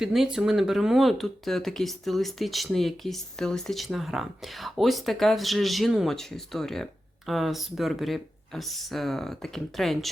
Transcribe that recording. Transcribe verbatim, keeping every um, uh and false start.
Спідницю ми не беремо, тут е, такий стилістичний, якийсь стилістична гра. Ось така вже жіноча історія е, з Burberry, з е, таким тренчем.